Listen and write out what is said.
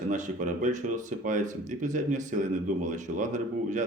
Наче корабель, що розсипається, і підземні сили не думали, що Лазар був взятий.